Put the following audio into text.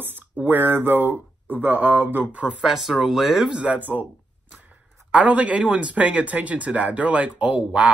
Where the professor lives. I don't think anyone's paying attention to that. They're like, oh wow.